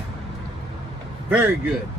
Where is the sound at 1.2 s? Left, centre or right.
Centre.